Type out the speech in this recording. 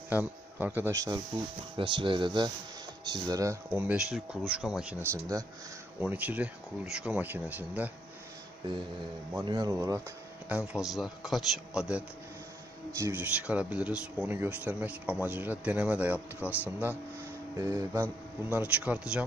Hem arkadaşlar bu vesileyle de sizlere 15'li kuluçka makinesinde, 12'li kuluçka makinesinde manuel olarak en fazla kaç adet civciv çıkarabiliriz onu göstermek amacıyla deneme de yaptık aslında. Ben bunları çıkartacağım.